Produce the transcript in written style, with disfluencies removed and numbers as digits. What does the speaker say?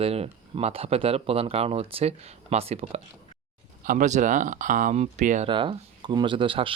মাথা ব্যথার প্রধান কারণ হচ্ছে মাছি পোকা। আমরা যারা আম, পেয়ারা, কুমড়া জাতীয় শাক।